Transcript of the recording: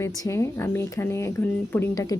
হয়েছে। আমি এখানে এখন পুডিংটাকে।